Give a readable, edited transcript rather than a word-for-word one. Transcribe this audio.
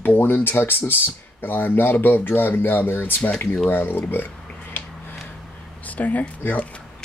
Born in Texas, and I am not above driving down there and smacking you around a little bit. Start here? Yep.